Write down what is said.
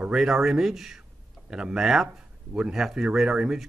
A radar image and a map. It wouldn't have to be a radar image.